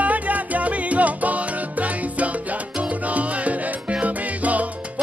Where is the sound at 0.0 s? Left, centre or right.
Right.